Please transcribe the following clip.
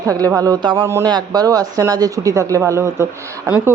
থাকলে ভালো হতো। আমার মনে একবারও আসছে না যে ছুটি থাকলে ভালো হতো। আমি খুব।